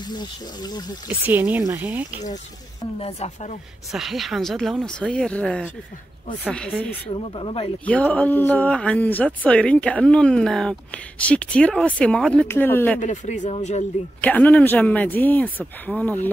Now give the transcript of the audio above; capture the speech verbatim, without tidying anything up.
ما شاء الله. سيانين ما هيك؟ زعفران. صحيح عن جد لونه صاير. صحيح. ما بقى ما بقى لك. يا الله عن جد صايرين كأنهم شيء كتير قاسي، ما عاد مثل ال... بالفريزر مجلدين، كأنهم مجمدين. سبحان الله.